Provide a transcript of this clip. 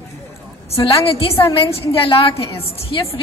Solange dieser Mensch in der Lage ist, hier